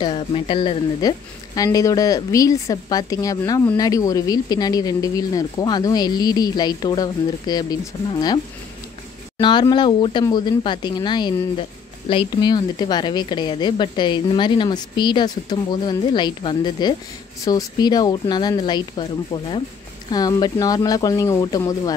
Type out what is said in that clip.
மெட்டலில் இருந்தது. அண்ட் இதோட வீல்ஸை பார்த்தீங்க அப்படின்னா முன்னாடி ஒரு வீல், பின்னாடி ரெண்டு வீல்னு இருக்கும். அதுவும் எல்இடி லைட்டோடு வந்திருக்கு அப்படின்னு சொன்னாங்க. நார்மலாக ஓட்டும் போதுன்னு பார்த்தீங்கன்னா எந்த லைட்டுமே வந்துட்டு வரவே கிடையாது. பட் இந்த மாதிரி நம்ம ஸ்பீடாக சுற்றும் போது வந்து லைட் வந்தது. ஸோ ஸ்பீடாக ஓட்டினா தான் அந்த லைட் வரும் போல். பட் நார்மலாக குழந்தைங்க ஓட்டும் போது.